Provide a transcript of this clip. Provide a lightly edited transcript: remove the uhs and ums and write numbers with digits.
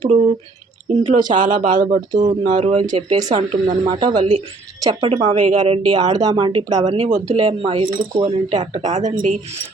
ఇప్పుడు ఇంట్లో చాలా బాధపడుతూ ఉన్నారు అని చెప్పేసి అంటుందన్నమాట వల్లి. చెప్పండి మావయ్య గారండి ఆడదామా అంటే ఇప్పుడు అవన్నీ వద్దులే అమ్మా ఎందుకు అని అంటే అట్ట కాదండి.